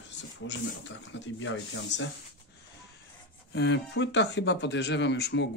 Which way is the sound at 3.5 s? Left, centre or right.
Left.